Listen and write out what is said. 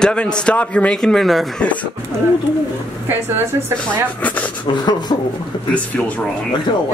Devin, stop, you're making me nervous. Okay, so this is the clamp. This feels wrong.